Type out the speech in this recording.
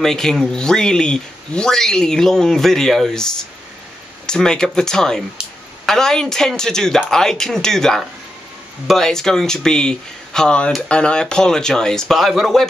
Making really, really long videos to make up the time. And I intend to do that. I can do that. But it's going to be hard, and I apologise. But I've got a web